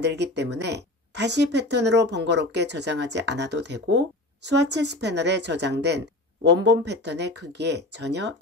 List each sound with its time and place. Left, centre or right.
0.0 s speech: right